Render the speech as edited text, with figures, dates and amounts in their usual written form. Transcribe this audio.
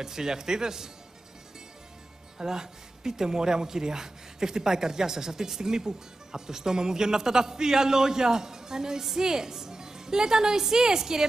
Με τις ηλιαχτίδες. Αλλά πείτε μου, ωραία μου κυρία, δεν χτυπάει η καρδιά σας αυτή τη στιγμή που από το στόμα μου βγαίνουν αυτά τα θεία λόγια; Ανοησίες. Λέτε ανοησίες, κύριε.